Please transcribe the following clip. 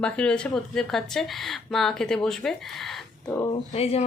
বাকি রয়েছে, প্রতিদেব খাচ্ছে, মা খেতে বসবে। তো এই যে।